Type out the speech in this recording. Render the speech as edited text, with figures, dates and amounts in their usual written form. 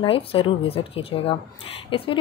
Live ज़रूर visit कीजिएगा। इस वीडियो।